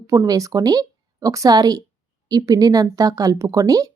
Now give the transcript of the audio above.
ఉప్పును వేసుకొని ఒకసారి ఈ పిండినంతా కలుపుకొని.